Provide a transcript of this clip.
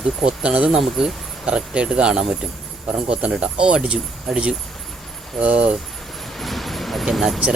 ഇത് കൊത്തണത് നമുക്ക് കറക്റ്റായിട്ട് കാണാൻ പറ്റും. ഒരെണ്ണം കൊത്തണ്ട കേട്ടോ. ഓ, അടിച്ചു അടിച്ചു. ഓ, ഓക്കെ, നച്ചറ.